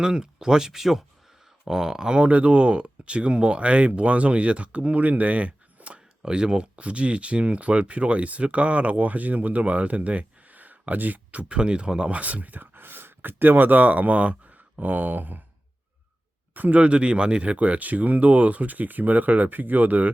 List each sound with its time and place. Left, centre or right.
0.0 s speech: centre; by 6.0 s right
6.2 s speech: centre; by 15.4 s right
16.6 s speech: right